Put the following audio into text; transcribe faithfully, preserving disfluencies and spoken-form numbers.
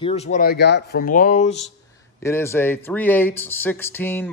Here's what I got from Lowe's. It is a three eighths sixteen.